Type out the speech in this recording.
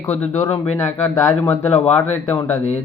కొద్ది దూరం పోయినాక దారి మధ్యలో వాటర్ అయితే ఉంటది.